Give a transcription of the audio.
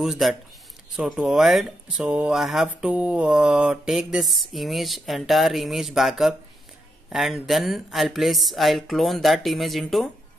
Use that. So to avoid, so I have to take this image, entire image backup, and then I'll clone that image into